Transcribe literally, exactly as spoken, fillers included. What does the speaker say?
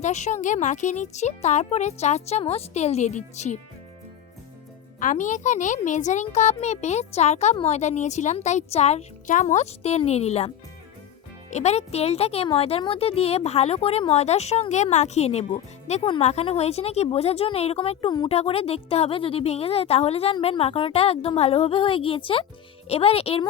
ময়দার সঙ্গে মাখিয়ে নিচ্ছি। তারপরে চার চামচ তেল দিয়ে দিচ্ছি। আমি এখানে মেজারিং কাপ মেপে চার কাপ ময়দা নিয়েছিলাম, তাই চার চামচ তেল নিয়ে নিলাম। এবারে তেলটাকে ময়দার মধ্যে দিয়ে ভালো করে ময়দার সঙ্গে মাখিয়ে নেব। দেখুন মাখানো হয়েছে নাকি বোঝার জন্য এরকম একটু মুঠা করে দেখতে হবে, যদি ভেঙে যায় তাহলে জানবেন মাখানোটা একদম ভালোভাবে হয়ে গিয়েছে। এবারে এর